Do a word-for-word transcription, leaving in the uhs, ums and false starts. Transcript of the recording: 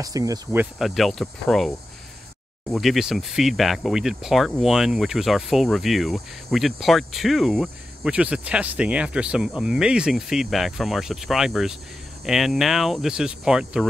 Testing this with a Delta Pro. We'll give you some feedback, but we did part one, which was our full review. We did part two, which was the testing after some amazing feedback from our subscribers. And now this is part three.